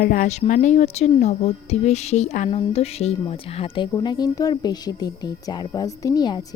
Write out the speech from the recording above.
রাস মানেই হচ্ছে নবদ্বীপের সেই আনন্দ, সেই মজা। হাতে গোনা কিন্তু আর বেশি দিন নেই, 4-5 দিনই আছে।